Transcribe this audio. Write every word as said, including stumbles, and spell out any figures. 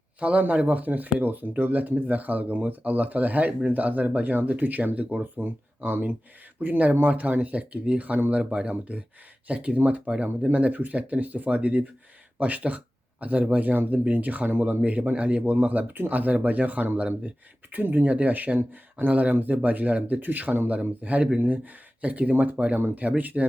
Salam, hər vaxtınız xeyir olsun. Dövlətimiz və xalqımız, Allah Teala hər birinizi, Azərbaycanımızı, Türkiyəmizi qorusun. Amin. Bu günlər mart ayının səkkizi Xanımlar Bayramıdır. səkkiz mart bayramıdır. Mən də fürsətdən istifadə edib başda Azərbaycanımızın birinci xanımı olan Mehriban Əliyeva olmaqla bütün Azərbaycan xanımlarımızı, bütün dünyada yaşayan analarımızı, bacılarımızı, türk xanımlarımızı, hər birini səkkiz mart bayramını təbrik edirəm.